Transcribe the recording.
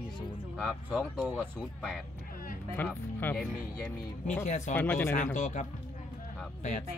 40 ครับ สองตัวก็ 08 ครับ ครับ ยายมี ยายมี มีแค่สองตัว สามตัวครับ ครับ 8